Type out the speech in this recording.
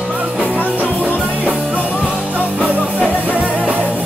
まるで感情のないロボットのようで。